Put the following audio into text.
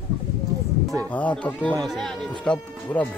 हाँ, तब तो उसका पूरा।